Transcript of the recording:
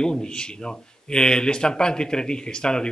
Unici, no? Le stampanti 3D che stanno